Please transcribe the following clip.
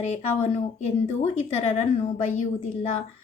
ಅವನು ಎಂದೂ ಇತರರನ್ನು ಬೈಯುವುದಿಲ್ಲ.